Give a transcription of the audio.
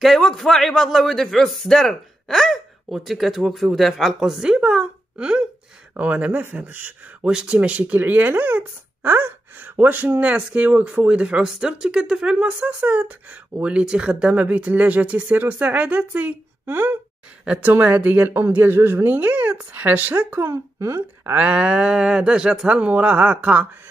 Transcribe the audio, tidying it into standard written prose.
كيوقفوا عباد الله ويدفعوا الصدر، ها وانتي كتوقفي ودافعه القزيبه. وأنا ما فهمش واش انتي ماشي كي العيالات، ها؟ واش الناس كيوقفوا ويدفعوا الصدر انتي كتدفعي المصاصات، وليتي خدامه بيت ثلاجتي سر سعادتي. انتوما هذه هي الام ديال جوج بنيات، حاشاكم. عادة جاتها المراهقة.